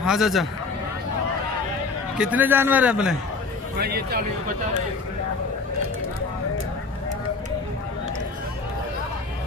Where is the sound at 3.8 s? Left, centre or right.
Right.